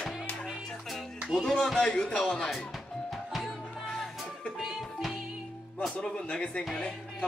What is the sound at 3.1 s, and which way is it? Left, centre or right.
Music, centre.